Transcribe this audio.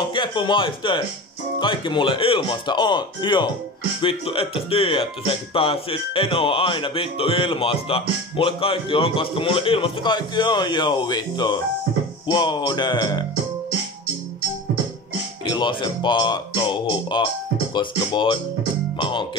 Keppumaiste. Kaikki mulle ilmasta on, joo. Vittu, että tiedä, että senkin pääsit. En oo aina vittu ilmasta. Mulle kaikki on, koska mulle ilmasta kaikki on, joo vittu. Wow, there. Iloisempaa touhua, koska voi. Mä oon.